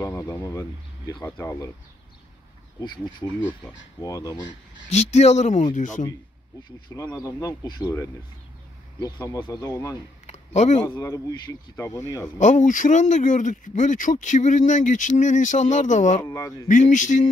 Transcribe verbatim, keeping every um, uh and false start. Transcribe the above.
Adamı ben dikkate alırım. Kuş uçuruyorsa bu adamın Ciddiye alırım onu diyorsun. Tabii kuş uçuran adamdan kuş öğrenirsin. Yoksa masada olan Abi- bazıları bu işin kitabını yazmış. Abi uçuran da gördük. Böyle çok kibirinden geçilmeyen insanlar da var. Allah'ın izniyle Bilmişliğinden.